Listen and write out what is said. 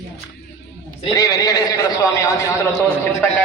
శ్రీ వెంకటేశ్వర స్వామి ఆశీస్సులతో.